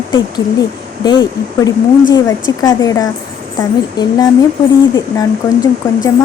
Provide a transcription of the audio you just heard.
கிள்ளி, டேய் இப்படி மூஞ்சியை வச்சுக்காதேடா. தமிழ் எல்லாமே புரியுது. நான் கொஞ்சம் கொஞ்சமாக.